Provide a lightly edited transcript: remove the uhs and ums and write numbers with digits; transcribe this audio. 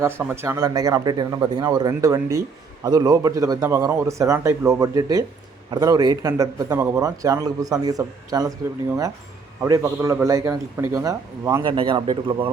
நம்ம சேனல் இன்றைக்கான அப்டேட் என்னென்னு பார்த்தீங்கன்னா, ஒரு ரெண்டு வண்டி, அதுவும் லோ பட்ஜெட்டை பற்றி தான் பார்க்குறோம். ஒரு sedan type low budget, அடுத்தால ஒரு 800 பற்றி தான் பார்க்க போகிறோம். சேனலுக்கு புதுசாக இருந்தீங்க, சேனலை சப்ஸ்கிரைப் பண்ணிக்கோங்க. அப்படியே பக்கத்தில் உள்ள பெல் ஐக்கானை கிளிக் பண்ணிக்கோங்க. வாங்க, இன்றைக்கான அப்டேட்டுக்குள்ளே போகலாம்.